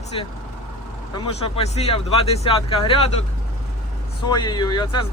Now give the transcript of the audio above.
Тому що посіяв два десятка грядок соєю, і оце.